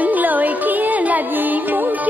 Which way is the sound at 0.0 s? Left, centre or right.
Right.